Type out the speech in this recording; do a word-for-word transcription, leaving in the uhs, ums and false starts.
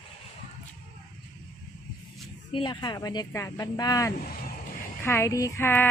นี่แหละค่ะบรรยากาศบ้านๆ ขายดีค่ะ